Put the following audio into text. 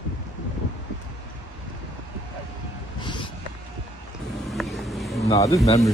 Nah, this memory.